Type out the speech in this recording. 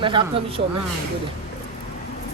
นะครับท่านผู้ชมนะดูดิ